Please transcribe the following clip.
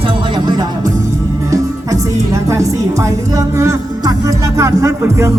เจ้าก็ยังไม่ได้วันนี้แท็กซี่และแท็กซี่ไปเรื่องขาดเงินและขาดเงินเป็นเครื่อง